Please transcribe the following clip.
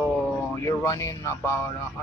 You're running about